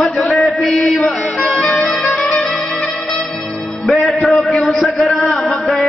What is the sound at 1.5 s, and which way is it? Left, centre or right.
Music, centre.